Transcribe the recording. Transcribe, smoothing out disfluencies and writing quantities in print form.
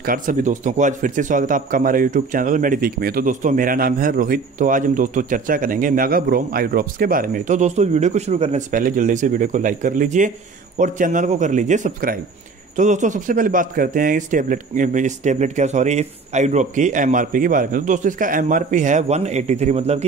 नमस्कार सभी दोस्तों को, आज फिर से स्वागत है आपका हमारा YouTube channel मेडिपिक में। तो दोस्तों मेरा नाम है रोहित। तो आज हम दोस्तों चर्चा करेंगे मेगाब्रोम आई ड्रॉप्स के बारे में। तो दोस्तों वीडियो को शुरू करने से पहले जल्दी से वीडियो को लाइक कर लीजिए और चैनल को कर लीजिए सब्सक्राइब। तो दोस्तों सबसे पहले बात करते हैं इस आई ड्रॉप की MRP के बारे में। तो दोस्तों इसका MRP है 183, मतलब कि